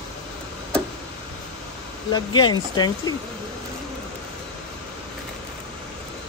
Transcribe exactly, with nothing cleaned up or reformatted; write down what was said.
लग गया इंस्टेंटली।